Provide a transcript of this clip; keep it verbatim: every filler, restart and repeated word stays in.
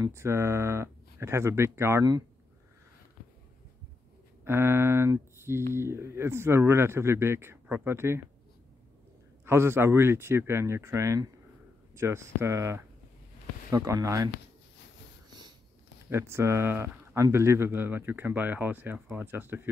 Uh, it has a big garden, and he, it's a relatively big property. Houses are really cheap here in Ukraine. Just uh, look online. It's uh, unbelievable what you can buy a house here for just a few.